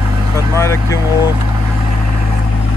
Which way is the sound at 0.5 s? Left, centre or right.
Centre.